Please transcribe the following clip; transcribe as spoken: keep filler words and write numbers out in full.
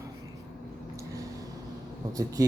Отакі.